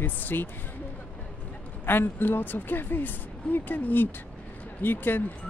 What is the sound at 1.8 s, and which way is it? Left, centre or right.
Speech, left.